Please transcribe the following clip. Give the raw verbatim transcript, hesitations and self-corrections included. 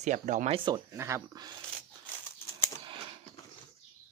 เสียบดอกไม้สดนะครับ